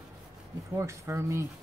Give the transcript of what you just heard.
It works for me.